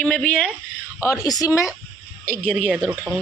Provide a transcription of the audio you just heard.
में भी है और इसी में एक गिर गया, इधर उठाऊँ।